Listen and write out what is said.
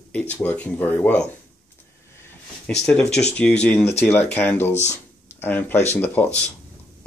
It's working very well. Instead of just using the tealight candles and placing the pots